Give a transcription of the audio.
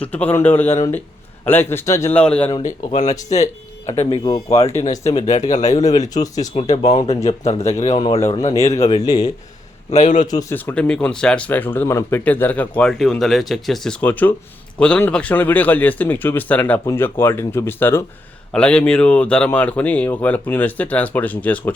చుట్టుపక్కల ఉండేవాళ్ళు కానివ్వండి, అలాగే కృష్ణా జిల్లా వాళ్ళు కానివ్వండి, ఒకవేళ నచ్చితే, అంటే మీకు క్వాలిటీ నచ్చితే మీరు డైరెక్ట్గా లైవ్లో వెళ్ళి చూసి తీసుకుంటే బాగుంటుందని చెప్తున్నారు. దగ్గరగా ఉన్న వాళ్ళు ఎవరన్నా నేరుగా వెళ్ళి లైవ్లో చూసి తీసుకుంటే మీకు కొంత సాటిస్ఫాక్షన్ ఉంటుంది. మనం పెట్టే ధరకు క్వాలిటీ ఉందా లేదా చెక్ చేసి తీసుకోవచ్చు. కుదరని పక్షంలో వీడియో కాల్ చేస్తే మీకు చూపిస్తారండి, ఆ పుంజ క్వాలిటీని చూపిస్తారు. అలాగే మీరు ధర మాడుకొని ఒకవేళ పుంజు నచ్చితే ట్రాన్స్పోర్టేషన్ చేసుకోవచ్చు.